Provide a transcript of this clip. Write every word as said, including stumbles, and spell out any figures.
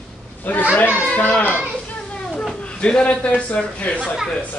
Look, it's raining, come. Do that up there, so here, it's like this.